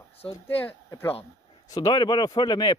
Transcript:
Så det er planen. Så da er det bare å følge med.